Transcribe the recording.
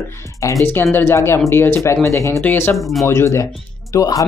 And इसके अंदर जाके हम DLC pack में देखेंगे तो ये सब मौजूद है। तो हम।